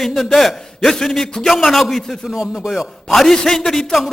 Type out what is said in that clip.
있는데 예수님이 구경만 하고 있을 수는 없는 거예요. 바리새인들 입장으로.